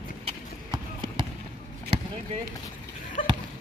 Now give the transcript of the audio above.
9.